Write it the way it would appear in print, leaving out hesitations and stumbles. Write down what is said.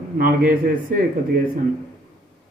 నాలుగు వేసేసి కొద్దిగా వేసాను.